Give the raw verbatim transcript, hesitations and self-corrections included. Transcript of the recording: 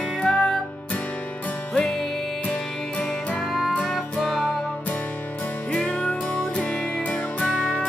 Up when I fall. You hear my